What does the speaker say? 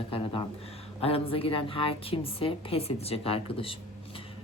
Aradan. Aranıza giren her kimse pes edecek arkadaşım.